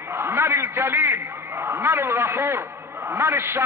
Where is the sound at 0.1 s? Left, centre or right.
Right.